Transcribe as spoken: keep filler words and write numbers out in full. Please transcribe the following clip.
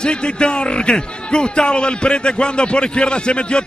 City Torque. Gustavo del Prete cuando por izquierda se metió.